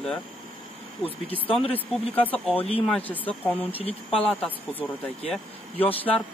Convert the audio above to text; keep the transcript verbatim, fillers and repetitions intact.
O'zbekiston Respublikasi Oliy Majlisi Qonunchilik palatasi huzuridagi Yoshlar.